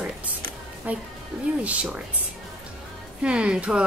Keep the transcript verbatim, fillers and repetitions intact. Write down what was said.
Like, really short. Hmm, Toralei.